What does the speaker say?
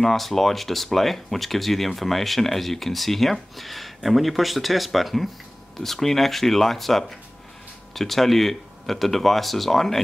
Nice large display which gives you the information, as you can see here. And when you push the test button, the screen actually lights up to tell you that the device is on, and